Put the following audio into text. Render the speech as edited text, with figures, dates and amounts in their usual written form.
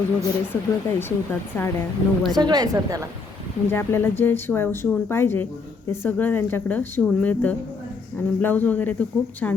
वगैरे सगळं काही शिवतात, साड्या, नऊवारी. सगळं आहे सर त्याला. म्हणजे आपल्याला जे शिवाय शिवून पाहिजे ते सगळं त्यांच्याकडं शिवून मिळतं आणि ब्लाऊज वगैरे तर खूप छान.